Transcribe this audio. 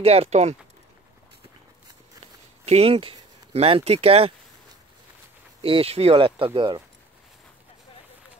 Egerton, King, Mentike és Violetta Girl.